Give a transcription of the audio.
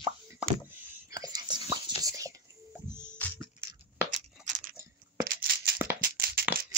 Okay, that's not screen.